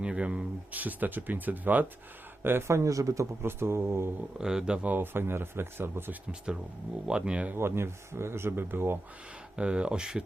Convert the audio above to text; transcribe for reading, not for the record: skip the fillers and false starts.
Nie wiem, 300 czy 500 W. Fajnie, żeby to po prostu dawało fajne refleksy albo coś w tym stylu. Ładnie, ładnie, żeby było oświetlone.